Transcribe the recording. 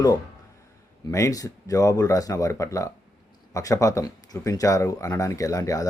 Mains జవాబులు రాసిన వారి పట్ల పక్షపాతం చూపించారు అనడానికి ఎలాంటి ఆధారం.